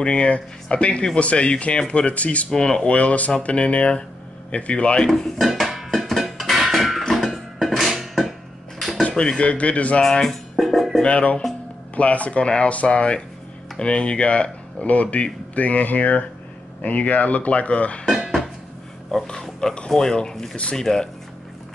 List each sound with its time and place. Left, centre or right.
0.0 s speech: left
2.5 s speech: left
5.4 s dishes: centre
5.9 s music: centre
6.3 s a sound: centre
7.2 s music: centre
9.1 s speech: centre
9.4 s speech: left
10.5 s music: centre
11.1 s speech: left
18.1 s dishes: centre
20.0 s speech: centre